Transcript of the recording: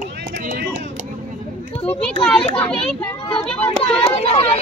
सुबी काळी सुबी सुबी.